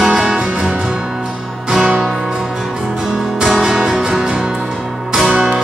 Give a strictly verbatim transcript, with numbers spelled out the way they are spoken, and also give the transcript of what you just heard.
(no speech)